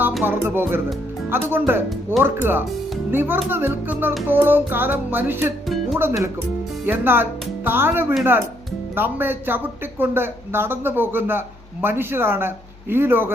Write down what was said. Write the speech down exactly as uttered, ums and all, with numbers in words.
നാം മറന്നു പോകരുത്. അതുകൊണ്ട് ഓർക്കുക, നിവർന്നു നിൽക്കുന്നിടത്തോളം കാലം മനുഷ്യൻ കൂടെ നിൽക്കും. എന്നാൽ താഴെ വീണാൽ നമ്മെ ചവിട്ടിക്കൊണ്ട് നടന്നു പോകുന്ന മനുഷ്യരാണ് ഈ ലോക.